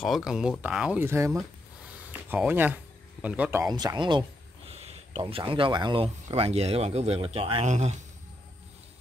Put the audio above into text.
Khỏi cần mua tảo gì thêm hết, khỏi nha. Mình có trộn sẵn luôn, trộn sẵn cho bạn luôn. Các bạn về các bạn cứ việc là cho ăn thôi.